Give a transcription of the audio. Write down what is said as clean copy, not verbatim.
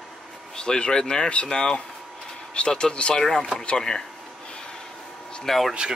Just lays right in there, so now stuff doesn't slide around when it's on here. So now we're just going